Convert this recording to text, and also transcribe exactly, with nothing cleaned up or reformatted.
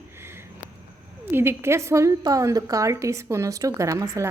ಇದಕ್ಕೆ ಸ್ವಲ್ಪ ಒಂದು ಕಾಲು ಟೀ ಸ್ಪೂನಷ್ಟು ಗರಂ ಮಸಾಲ.